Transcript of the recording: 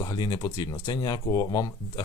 Взагалі не потрібно. Це ніякого вам.